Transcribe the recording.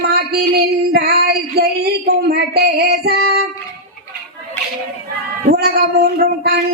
ஆக்கி நின்றாய் ஜெய் குமட்டேசா. உலகம் மூன்றும் கண்.